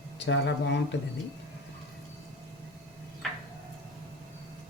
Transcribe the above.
చాలా బాగుంటుంది ఇది.